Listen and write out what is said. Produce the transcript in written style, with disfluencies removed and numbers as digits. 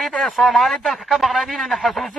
Ee Soomaali dalka ka maqnayd inayna xasuusin.